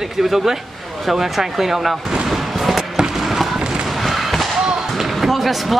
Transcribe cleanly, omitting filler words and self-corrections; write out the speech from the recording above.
Because it was ugly, so we're going to try and clean it up now. I was going to splash.